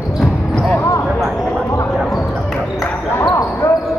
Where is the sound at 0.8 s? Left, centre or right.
Left.